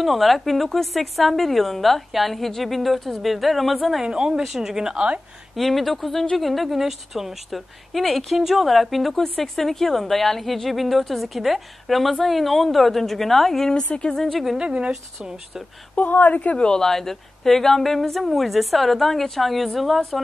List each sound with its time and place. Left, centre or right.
0.0 s a woman's voice: centre
4.0 s speech: centre
5.6 s a woman's voice: centre
14.6 s speech: right
14.9 s speech: centre
16.0 s a woman's voice: left
16.5 s speech: left
16.8 s a woman's voice: centre